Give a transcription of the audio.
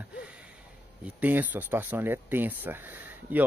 E tenso, a situação ali é tensa. E ó,